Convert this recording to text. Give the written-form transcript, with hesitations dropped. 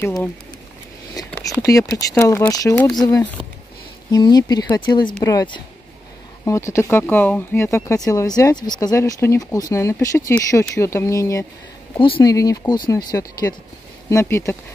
Кило. Что-то я прочитала ваши отзывы, и мне перехотелось брать вот это какао. Я так хотела взять, вы сказали, что невкусное. Напишите еще чье-то мнение, вкусный или невкусный все-таки этот напиток.